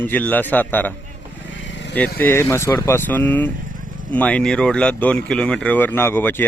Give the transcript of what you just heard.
जिल्हा सातारा येथे म्हसवडपासून मायणी रोडला 2 किलोमीटरवर नागोबाची.